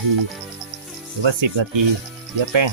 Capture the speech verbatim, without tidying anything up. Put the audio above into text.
ที หรือว่า สิบ นาที เดี๋ยวแป้ง